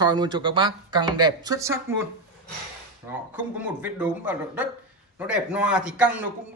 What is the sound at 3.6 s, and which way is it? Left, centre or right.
Speech, centre.